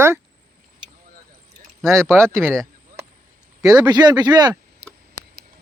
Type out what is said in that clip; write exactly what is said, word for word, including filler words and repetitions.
नाही पळत ती मेरे. केलं पिशवी आण, पिशवी आण.